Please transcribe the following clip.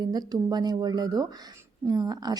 ತುಂಬಾ ಒಳ್ಳೆಯದು.